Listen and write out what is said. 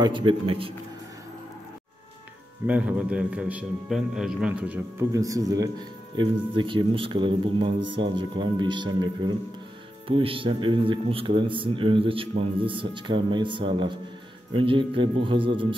Takip etmek. Merhaba değerli kardeşlerim, ben Ercüment Hoca. Bugün sizlere evinizdeki muskaları bulmanızı sağlayacak olan bir işlem yapıyorum. Bu işlem evinizdeki muskaların sizin önünüze çıkarmayı sağlar. Öncelikle bu hazırladığımız